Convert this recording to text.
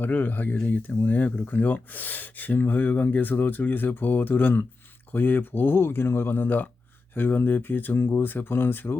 하게 되기 때문에 그렇군요. 심혈관계에서도 줄기세포들은 고유의 보호 기능을 받는다. 혈관 내피 전구세포는 새로